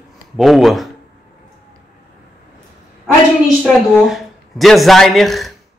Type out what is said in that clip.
Boa. Administrador. Designer.